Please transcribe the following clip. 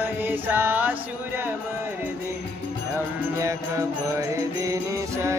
Mahishasuramardini Ramyakapardini.